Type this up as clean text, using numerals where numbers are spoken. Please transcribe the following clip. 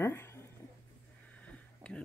Gonna